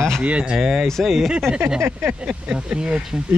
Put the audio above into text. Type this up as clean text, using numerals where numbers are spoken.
Fiat. É, isso aí. Da Fiat.